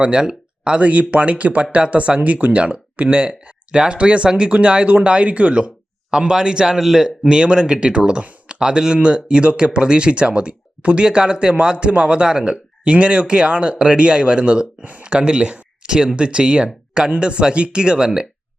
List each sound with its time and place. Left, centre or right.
0.0 s speech: right
6.1 s speech: centre
7.3 s speech: right